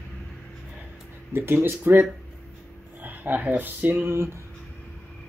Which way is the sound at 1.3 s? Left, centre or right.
Right.